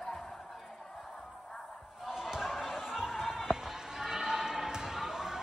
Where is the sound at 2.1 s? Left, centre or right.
Right.